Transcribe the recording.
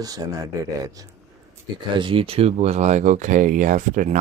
And I did it. Because YouTube was like, okay, you have to